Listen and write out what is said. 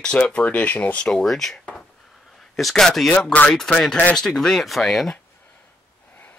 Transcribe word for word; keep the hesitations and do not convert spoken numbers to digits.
Up for additional storage. It's got the upgrade fantastic vent fan.